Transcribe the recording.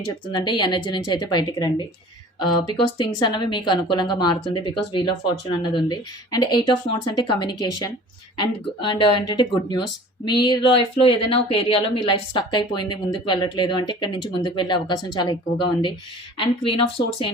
చెప్తుందంటే ఈ ఎనర్జీ నుంచి అయితే బయటికి రండి. Because things అన్నవి మీకు అనుకూలంగా మారుతుంది. Because wheel of fortune అన్నది ఉంది. And eight of wands అంటే కమ్యూనికేషన్ అండ్ ఏంటంటే గుడ్ న్యూస్. మీ లైఫ్లో ఏదైనా ఒక ఏరియాలో మీ లైఫ్ స్టక్ అయిపోయింది, ముందుకు వెళ్ళట్లేదు అంటే ఇక్కడ నుంచి ముందుకు వెళ్ళే అవకాశం చాలా ఎక్కువగా ఉంది. And queen of swords.